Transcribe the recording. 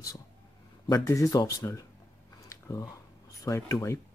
Also, but this is optional. So swipe to wipe.